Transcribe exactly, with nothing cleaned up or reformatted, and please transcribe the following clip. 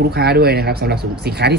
ลูกค้าด้วยนะครับสำหรับสินค้าที่